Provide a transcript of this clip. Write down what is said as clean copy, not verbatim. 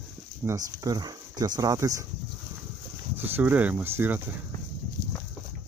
Nes per ties ratais susiaurėjimas yra, tai.